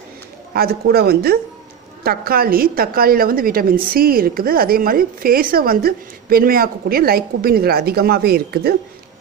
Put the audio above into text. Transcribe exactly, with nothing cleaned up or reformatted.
அது கூட வந்து தக்காளி, தக்காளியில் வந்து விட்டமின் சி இருக்குது. அதே மாதிரி ஃபேஸை வந்து வெண்மையாக்கக்கூடிய லைகோபின் இதில் அதிகமாகவே இருக்குது.